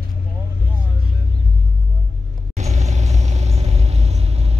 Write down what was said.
(no speech)